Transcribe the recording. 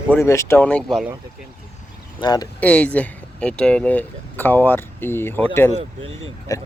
পরিবেশটা অনেক ভালো। আর এই যে এটা হলো খাওয়ার হোটেল।